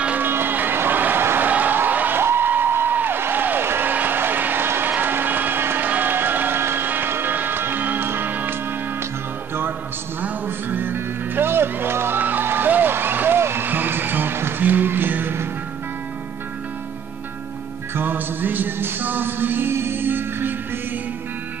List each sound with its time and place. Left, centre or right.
0.2 s music: right
1.5 s a sound: right
5.9 s music: right
10.2 s music: right
17.9 s music: right